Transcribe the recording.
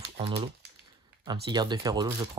en holo. Un petit garde de fer holo, je prends.